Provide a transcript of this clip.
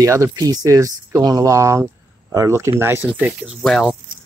The other pieces going along are looking nice and thick as well.